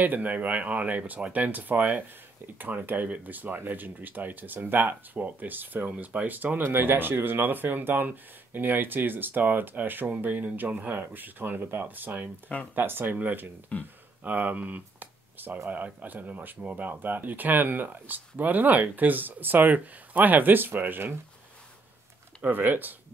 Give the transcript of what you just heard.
And they were unable to identify it. It kind of gave it this like legendary status, and that's what this film is based on. And they actually, there was another film done in the 80s that starred Sean Bean and John Hurt, which was kind of about the same that same legend. So I don't know much more about that. You can, well, I don't know, because so I have this version of it.